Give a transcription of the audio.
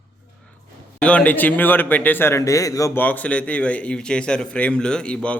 ఇదిగోండి చిమ్మి కూడా పెట్టేశారండి. ఇదిగో బాక్సులు అయితే ఇవి చేశారు ఫ్రేమ్లు. ఈ బాక్స్.